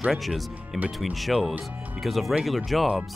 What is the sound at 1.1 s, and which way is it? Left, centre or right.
Speech, centre.